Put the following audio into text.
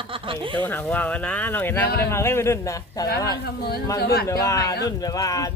ให้โทรหาผู้ว่านะน้องเอ็นนาบ่ได้มาเลยไปรุ่นนะ แล้วทางเสมอ มารุ่นแบบว่ารุ่นแบบว่า